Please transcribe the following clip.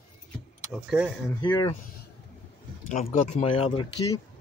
Okay, and here I've got my other key.